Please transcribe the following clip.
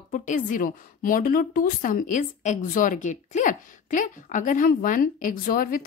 Output is 0. Modulo 2 sum is XOR gate. Clear? Clear? अगर हम 1 XOR with